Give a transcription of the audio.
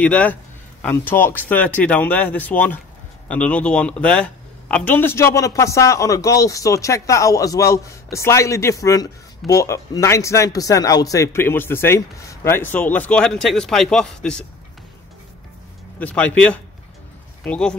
There, and Torx 30 down there, this one, and another one there. I've done this job on a Passat, on a Golf, so check that out as well. Slightly different, but 99% I would say pretty much the same. Right, so let's go ahead and take this pipe off, this pipe here. And we'll go from